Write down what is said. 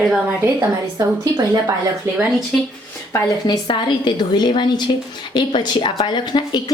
માટે તમારે સૌથી પહેલાં પાલક લેવાની છે. પાલકને સારી રીતે ધોઈ લેવાની છે. એ પછી આ પાલકના એક